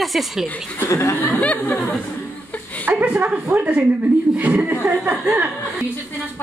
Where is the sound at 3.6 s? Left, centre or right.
Centre.